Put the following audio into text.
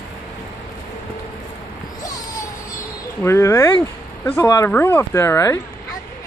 What do you think? There's a lot of room up there, right?